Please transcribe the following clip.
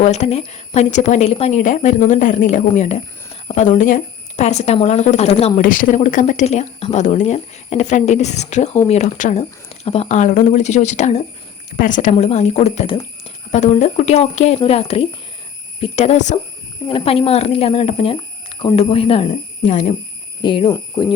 അതുപോലെ തന്നെ പനിച്ചപ്പോൾ എൻ്റെ കയ്യിൽ പനിയുടെ മരുന്നൊന്നും ഉണ്ടായിരുന്നില്ല ഹോമിയോൻ്റെ. അപ്പോൾ അതുകൊണ്ട് ഞാൻ പാരസെറ്റാമോളാണ് കൊടുത്തത്. അത് നമ്മുടെ ഇഷ്ടത്തിന് കൊടുക്കാൻ പറ്റില്ല. അപ്പോൾ അതുകൊണ്ട് ഞാൻ എൻ്റെ ഫ്രണ്ടിൻ്റെ സിസ്റ്റർ ഹോമിയോ ഡോക്ടറാണ്. അപ്പോൾ ആളോടൊന്ന് വിളിച്ച് ചോദിച്ചിട്ടാണ് പാരസെറ്റാമോൾ വാങ്ങി കൊടുത്തത്. അപ്പോൾ അതുകൊണ്ട് കുട്ടി ഓക്കെ ആയിരുന്നു രാത്രി. പിറ്റേ ദിവസം ഇങ്ങനെ പനി മാറുന്നില്ല എന്ന് കണ്ടപ്പോൾ ഞാൻ കൊണ്ടുപോയതാണ്. ഞാനും വേണു കുഞ്ഞു.